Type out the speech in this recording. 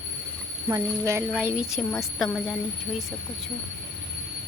મને વેલ વાવી છે મસ્ત મજાની, જોઈ શકો છો.